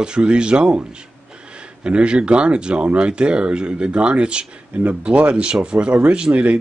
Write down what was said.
Through these zones. And there's your garnet zone right there. The garnets in the blood and so forth. Originally,